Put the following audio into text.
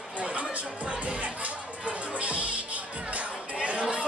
Boy. I'ma jump right in that crowd, boy. You a shh, keep it down, boy. And I'ma